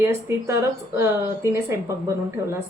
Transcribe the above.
असती तरच तिने स्वयंपाक बनवून ठेवला असता.